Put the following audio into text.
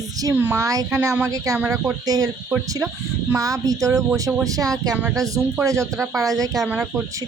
মা এখানে আমাকে ক্যামেরা করতে হেল্প করছিল। মা ভিতরে বসে বসে আর ক্যামেরাটা জুম করে যতটা পারা যায় ক্যামেরা করছিল।